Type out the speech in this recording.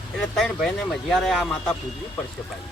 એટલે ત્રણ ભાઈને મજિયારે આ માતા પૂજવી પડશે ભાઈ.